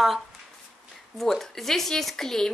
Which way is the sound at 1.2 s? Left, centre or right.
Centre.